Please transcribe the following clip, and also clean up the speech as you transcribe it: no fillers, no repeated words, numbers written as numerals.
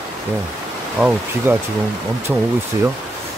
예. 아우, 비가 지금 엄청 오고 있어요.